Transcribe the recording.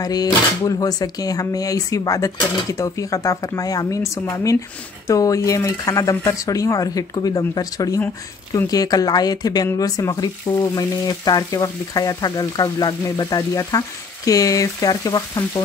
हमारे कबूल हो सके, हमें ऐसी इबादत करने की तौफीक अता फ़रमाए, आमीन सुम आमीन। तो ये मैं खाना दम पर छोड़ी हूँ और हिट को भी दम पर छोड़ी हूँ, क्योंकि कल आए थे बेंगलुरु से मगरिब को, मैंने इफ्तार के वक्त दिखाया था, कल का व्लॉग में बता दिया था कि इफ्तार के वक्त हम।